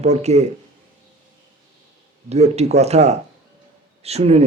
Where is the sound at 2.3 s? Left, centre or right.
Right.